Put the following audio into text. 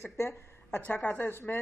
सकते हैं अच्छा खासा इसमें।